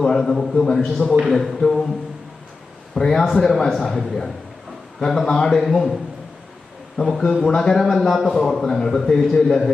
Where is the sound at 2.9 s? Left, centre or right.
Centre.